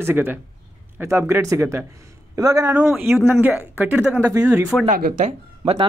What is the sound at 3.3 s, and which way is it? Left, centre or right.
Speech, right.